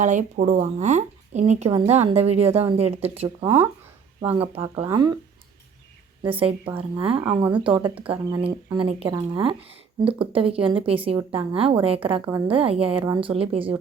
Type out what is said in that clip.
போடுவாங்க. இன்றைக்கி வந்து அந்த வீடியோ தான் வந்து எடுத்துகிட்ருக்கோம். வாங்க பார்க்கலாம். இந்த சைட் பாருங்கள், அவங்க வந்து தோட்டத்துக்காரங்க அங்கே நிற்கிறாங்க. வந்து குத்தகைக்கு வந்து பேசி விட்டாங்க. ஒரு ஏக்கராக்கு வந்து 5000 ரூபான்னு சொல்லி பேசி.